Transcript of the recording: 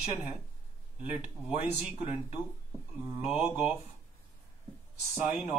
है let y is equal to log of sine.